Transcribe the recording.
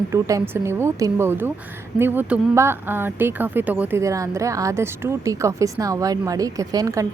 Two times ನೀವು ತಿನ್ಬೋದು. ನೀವು ತುಂಬ ಟೀ ಕಾಫಿ ತೊಗೋತಿದ್ದೀರಾ ಅಂದರೆ ಆದಷ್ಟು ಟೀ ಕಾಫೀಸ್ನ ಅವಾಯ್ಡ್ ಮಾಡಿ. ಕೆಫೆನ್.